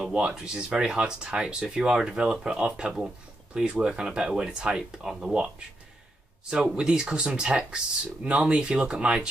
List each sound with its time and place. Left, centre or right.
0.1 s speech: centre
6.5 s speech: centre